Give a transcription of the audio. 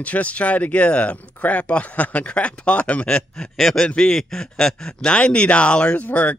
Just try to get a crap ottoman. It would be $90 for a